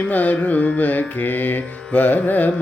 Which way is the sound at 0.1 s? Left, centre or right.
Left.